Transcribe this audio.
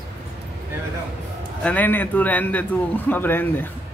नहीं नहीं, तू रहने दे, तू अब रहने दे।